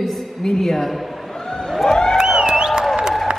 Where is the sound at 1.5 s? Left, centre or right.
Left.